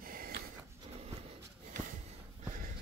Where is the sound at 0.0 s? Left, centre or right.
Right.